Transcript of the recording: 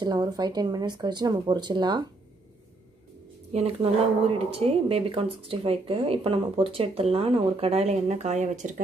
ஒரு 5-10 மினிட்ஸ் கழித்து நம்ம பொரிச்சிடலாம். எனக்கு நல்லா ஊறிடுச்சு பேபிகார்ன் 65க்கு. இப்போ நம்ம பொரிச்சு எடுத்துடலாம். நான் ஒரு கடாயில் எண்ணெய் காய வச்சுருக்கேன்.